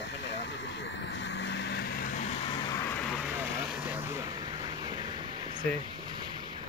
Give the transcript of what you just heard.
Sí.